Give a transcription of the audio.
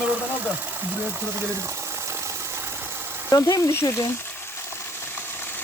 Oradan al da buraya bu tarafa gelebilir. Contayı mı düşürdün?